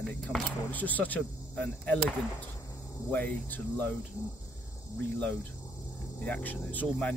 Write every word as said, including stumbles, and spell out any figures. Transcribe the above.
And it comes forward. It's just such a, an elegant way to load and reload the action. It's all manual.